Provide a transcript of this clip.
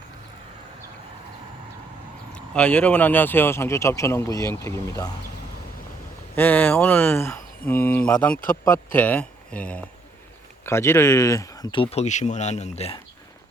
여러분 안녕하세요. 상주 잡초농부 이영택입니다. 예, 오늘 마당 텃밭에 가지를 한 두 포기 심어 놨는데.